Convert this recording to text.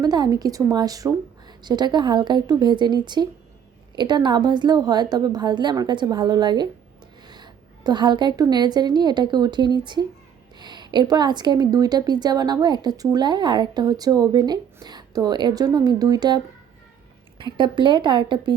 মধ্যে আমি কিছু মাশরুম সেটাকে হালকা একটু ভেজে নিচ্ছি। এটা না ভাজলেও হয়, তবে ভাজলে আমার কাছে ভালো লাগে। তো হালকা একটু নেড়েচেড়ে নিয়ে এটাকে উঠিয়ে নিচ্ছি। এরপর আজকে আমি দুইটা পিৎজা বানাবো, একটা চুলায় আর একটা হচ্ছে ওভেনে। তো এর জন্য আমি দুইটা, একটা প্লেট আর একটা।